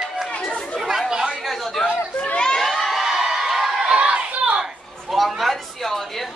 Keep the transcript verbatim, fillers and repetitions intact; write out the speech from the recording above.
All right, well, how are you guys all doing? Awesome! Well, I'm glad to see all of you.